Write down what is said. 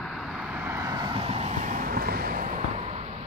(no speech)